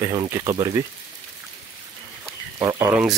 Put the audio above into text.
पे है उनकी कब्र भी। और औरंगजेब।